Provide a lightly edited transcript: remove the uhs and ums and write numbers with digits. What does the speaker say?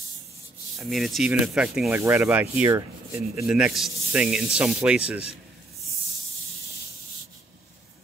I mean, it's even affecting like right about here in the next thing in some places.